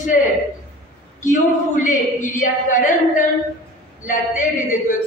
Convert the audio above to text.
Qui ont foulé il y a 40 ans la terre de tu.